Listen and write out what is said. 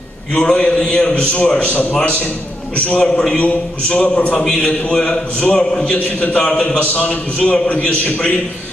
Ju uroj edhe një herë gëzuar 7 Marsin, gëzuar për ju, gëzuar për familjet tuaja, gëzuar për gjithë qytetarët e Elbasanit, gëzuar për gjithë Shqipërinë.